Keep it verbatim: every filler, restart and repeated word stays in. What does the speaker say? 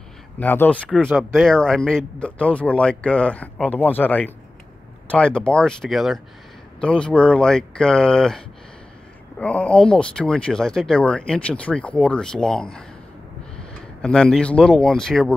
Now those screws up there, I made, th- those were like, uh, well, the ones that I tied the bars together, those were like uh, almost two inches. I think they were an inch and three quarters long. And then these little ones here were